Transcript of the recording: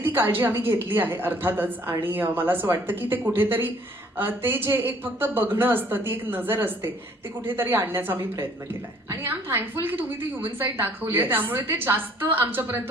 ती काळजी आम्ही घेतली आहे अर्थातच. आणि मला असं वाटतं की ते कुठेतरी ते जे एक फक्त बघणं असतं, ती एक नजर असते, ते कुठेतरी आणण्याचा आम्ही प्रयत्न केला आहे. आणि I am thankful की तुम्ही ती ह्युमन साईड दाखवली आहे, त्यामुळे ते जास्त आमच्यापर्यंत.